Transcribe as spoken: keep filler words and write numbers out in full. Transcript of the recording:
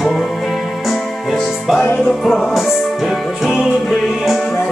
Yes, it's by the cross that truly brings.